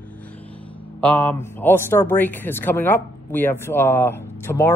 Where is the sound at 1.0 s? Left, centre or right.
Centre.